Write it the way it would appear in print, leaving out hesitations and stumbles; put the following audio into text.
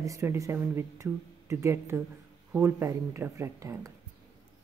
This 27 with 2 to get the whole perimeter of rectangle.